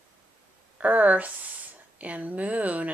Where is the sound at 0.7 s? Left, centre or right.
Right.